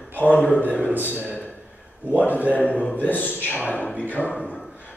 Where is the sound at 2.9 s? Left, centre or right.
Left.